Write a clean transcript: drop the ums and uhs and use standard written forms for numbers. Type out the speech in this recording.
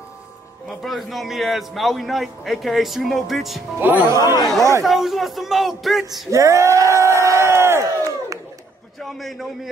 My brothers know me as Maui Knight, aka Sumo Bitch. Why? I always want some more, bitch. Yeah! But y'all may know me.